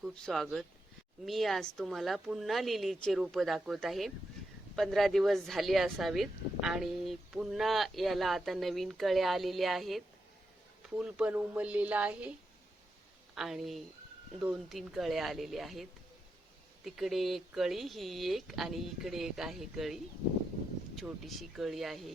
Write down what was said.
खूप स्वागत. मी आज तुम्हाला पुन्हा लिलीचे रोपं दाखवत आहे. 15 दिवस झाले असावेत आणि पुन्हा याला आता नवीन कळ्या आलेल्या आहेत. फूल पण उमललेलं आहे आणि 2-3 कळ्या आलेल्या आहेत. तिकडे एक कळी, ही एक आणि इकडे एक आहे कळी, छोटीशी कळी आहे.